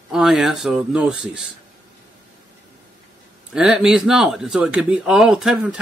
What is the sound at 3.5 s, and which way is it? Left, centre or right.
Speech, centre.